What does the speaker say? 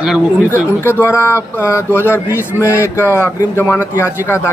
उनके द्वारा 2020 में एक अग्रिम जमानत याचिका।